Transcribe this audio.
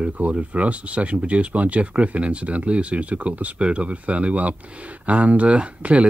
Recorded for us, a session produced by Jeff Griffin, incidentally, who seems to have caught the spirit of it fairly well. And clearly